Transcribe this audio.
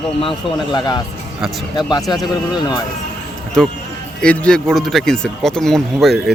মাংস অনেক লাগা আছে। আচ্ছা। বাচ্চা বাচ্চা করে গরু নেওয়া গেছে। তো এই যে গরু দুটা কিনছেন, কত মন হবে?